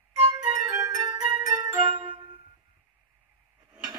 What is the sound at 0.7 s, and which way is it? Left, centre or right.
Music, right.